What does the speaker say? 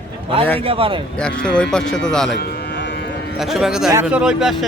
মানে 100-র ওই পাশে তো যাওয়া লাগবে, 100 ব্যাংকে তো আসবেন। 100-র ওই পাশে।